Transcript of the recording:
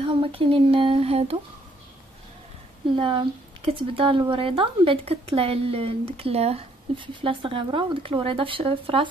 هما كاينين هادو، لا كتبدا الوريضه من بعد كتطلع ديك الفلفله صغيرة وديك الوريضه في راس.